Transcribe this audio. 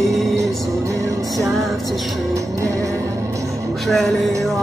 Изумился в тишине, ужели.